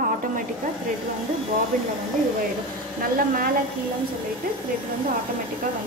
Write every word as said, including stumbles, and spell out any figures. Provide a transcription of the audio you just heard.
ஆட்டோமேட்டிக்காக த்ரெட் வந்து பாபினில் வந்து இதுவாகிடும். நல்லா மேலே கீழேன்னு சொல்லிட்டு த்ரெட் வந்து ஆட்டோமேட்டிக்காக வந்து.